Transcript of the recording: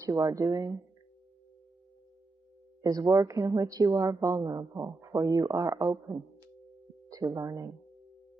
You are doing is work in which you are vulnerable, for you are open to learning.